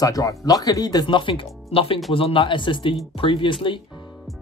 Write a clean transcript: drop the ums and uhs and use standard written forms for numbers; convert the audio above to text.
That drive. Luckily, there's nothing was on that SSD previously.